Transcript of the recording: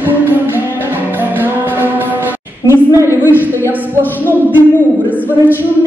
Не знали вы, что я в сплошном дыму, развороченной.